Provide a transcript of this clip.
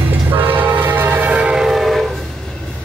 (no speech)